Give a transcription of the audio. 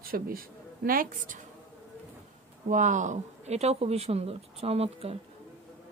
720। Next, wow, এটাও খুবই সুন্দর, চমৎকার।